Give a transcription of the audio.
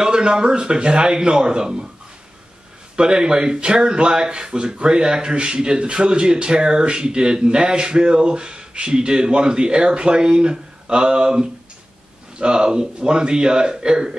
Know their numbers, but yet I ignore them. But anyway, Karen Black was a great actress. She did the Trilogy of Terror. She did Nashville. She did one of the Airplane, one of the